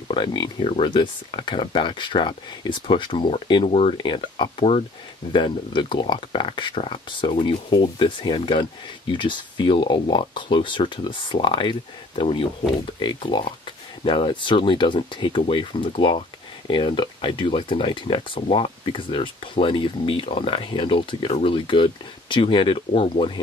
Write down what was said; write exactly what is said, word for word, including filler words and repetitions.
What I mean here, where this uh, kind of back strap is pushed more inward and upward than the Glock back strap. So when you hold this handgun, you just feel a lot closer to the slide than when you hold a Glock. Now that certainly doesn't take away from the Glock, and I do like the nineteen X a lot because there's plenty of meat on that handle to get a really good two-handed or one-handed.